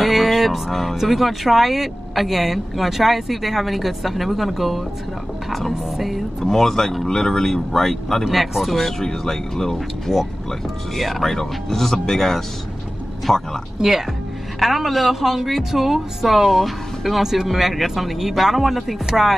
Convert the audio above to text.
Ribs. So we're gonna try it again. We're gonna try it, see if they have any good stuff, and then we're gonna go to the Palisades. The mall is like literally right, not even across the street. It's like a little walk, like just right over. It's just a big ass parking lot. Yeah. And I'm a little hungry too, so we're gonna see if maybe I can get something to eat. But I don't want nothing fried.